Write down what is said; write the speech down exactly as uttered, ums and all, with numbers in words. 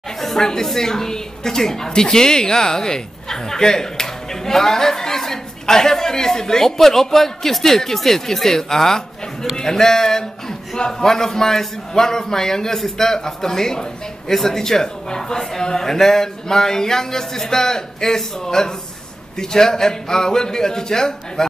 Practicing teaching. Teaching. Ah, okay. Okay. I have three. I have three siblings. Open, open. Keep still, keep still, keep still. Ah. And then one of my one of my younger sister after me is a teacher. And then my younger sister is a teacher, uh, will be a teacher. But